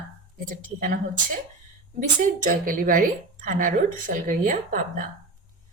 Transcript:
এটার ঠিকানা হচ্ছে বিসাইড জয়কালী বাড়ি, থানা রোড, শালগাড়িয়া, পাবনা।